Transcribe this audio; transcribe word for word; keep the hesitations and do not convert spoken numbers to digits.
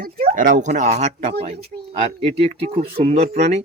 এরা ওখানে আহারটা পায়। আর এটি একটি খুব সুন্দর প্রাণী।